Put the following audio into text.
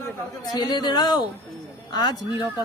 ছেলেদেরাও আজ নিরাপদ।